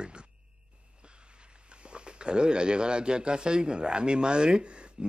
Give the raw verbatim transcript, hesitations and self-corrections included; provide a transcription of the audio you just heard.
Porque claro, era llegar aquí a casa y encontrar a mi madre.